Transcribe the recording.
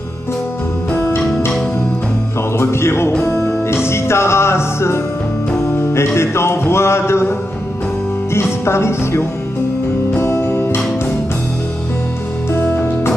Tendre Pierrot, et si ta race était en voie de disparition.